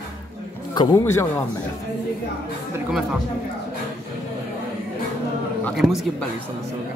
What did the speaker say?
Comunque siamo nella merda. Come fa? Ma che musiche belle stanno sto.